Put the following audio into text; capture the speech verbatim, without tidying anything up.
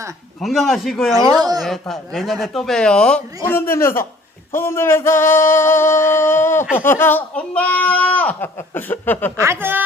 건강하시고요. 예, 다 내년에 또 봬요. 손 흔들면서, 손 흔들면서 엄마. 아들.